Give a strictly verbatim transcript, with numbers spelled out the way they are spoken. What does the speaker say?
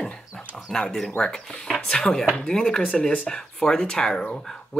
Oh, now it didn't work. So yeah, I'm doing the chrysalis for the tarot.